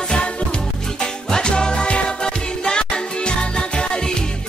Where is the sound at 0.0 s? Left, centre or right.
Left.